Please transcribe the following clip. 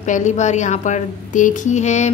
पहली बार यहाँ पर देखी है।